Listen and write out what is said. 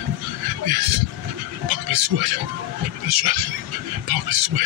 Yes. Pump and sweat. That's right. Pump and sweat.